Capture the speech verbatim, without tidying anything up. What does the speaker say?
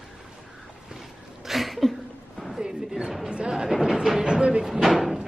Vous avez fait des trucs comme ça, avec, vous avez joué avec les.